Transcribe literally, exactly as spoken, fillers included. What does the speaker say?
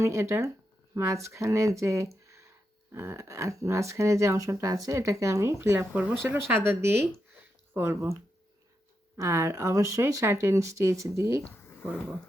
আমি এটার মাঝখানে যে মাঝখানে যে অংশটা আছে এটাকে আমি ফিল আপ করবো, সেটা সাদা দিয়েই করব, আর অবশ্যই সাটিন স্টিচ দিয়েই করব।